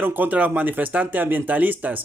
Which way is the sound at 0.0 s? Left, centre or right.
Right.